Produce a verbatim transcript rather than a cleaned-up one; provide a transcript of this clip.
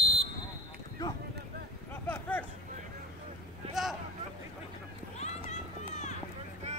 Go. First.